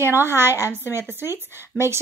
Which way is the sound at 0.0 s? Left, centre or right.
Right.